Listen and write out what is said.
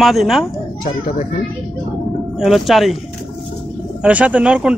মাদি না? চারিটা দেখেন, এ হলো চারি। এর সাথে নর কোনটা?